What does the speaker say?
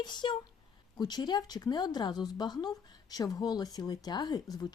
І все. Кучерявчик не одразу збагнув, що в голосі летяги звучить.